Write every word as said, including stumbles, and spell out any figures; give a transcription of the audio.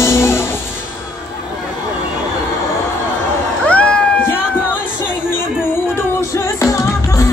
Я больше не буду жестоко.